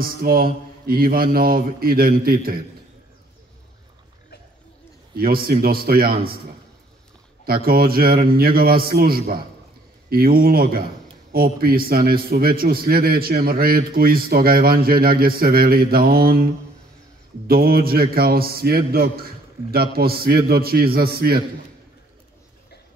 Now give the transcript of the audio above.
Ivanov identitet. I osim dostojanstva, također njegova služba i uloga opisane su već u sljedećem retku istoga evanđelja gdje se veli da on dođe kao svjedok da posvjedoči za svjetlo.